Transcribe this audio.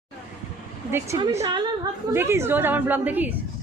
দেখছিস? দেখিস রোজ আমার ব্লগ দেখিস?